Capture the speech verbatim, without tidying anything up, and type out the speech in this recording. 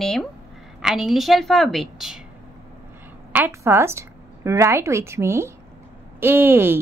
Name and English alphabet. At first, write with me A.